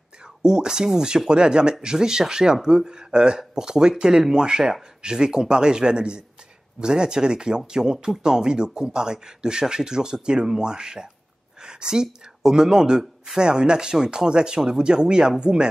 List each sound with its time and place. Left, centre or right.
0.4 s speech: centre